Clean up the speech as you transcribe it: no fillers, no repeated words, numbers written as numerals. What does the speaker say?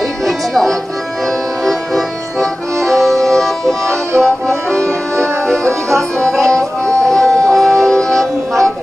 Ритмично. Първи глас отпред, отпред първи глас.